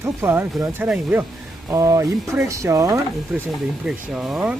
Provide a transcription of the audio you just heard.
터프한 그런 차량이고요. 임프레션입니다. 임프레션.